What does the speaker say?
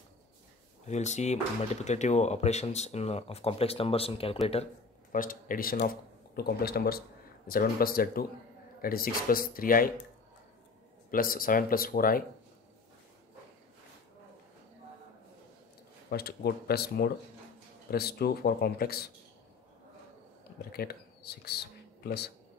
We will see multiplicative operations of complex numbers in calculator. First, addition of two complex numbers z1 plus z2, that is 6 plus 3i plus 7 plus 4i. First go to press mode, press 2 for complex, bracket 6 plus.